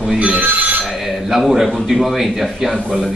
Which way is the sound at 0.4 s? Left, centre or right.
Right.